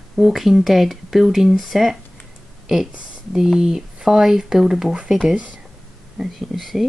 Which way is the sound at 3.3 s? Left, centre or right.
Centre.